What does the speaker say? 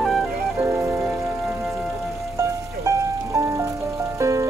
(no speech)